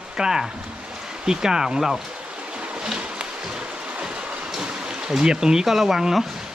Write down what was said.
กล้า พี่กล้าของเรา แต่เหยียบตรงนี้ก็ระวังเนาะ